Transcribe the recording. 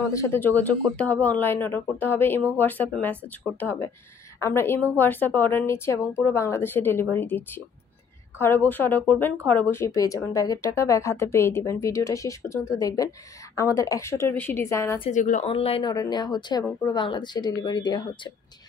আমাদের সাথে যোগাযোগ করতে হবে, অনলাইন অর্ডার করতে হবে, ইমো হোয়াটসঅ্যাপে মেসেজ করতে হবে। আমরা ইমো হোয়াটসঅ্যাপে অর্ডার নিচ্ছি এবং পুরো বাংলাদেশে ডেলিভারি দিচ্ছি। ঘরে বসে অর্ডার করবেন, ঘরে বসেই পেয়ে যাবেন। ব্যাগের টাকা ব্যাগ হাতে পেয়ে দিবেন। ভিডিওটা শেষ পর্যন্ত দেখবেন। আমাদের 100টার বেশি ডিজাইন আছে যেগুলো অনলাইন অর্ডার নেওয়া হচ্ছে এবং পুরো বাংলাদেশে ডেলিভারি দেওয়া হচ্ছে।